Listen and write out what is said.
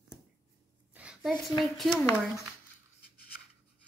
Let's make two more.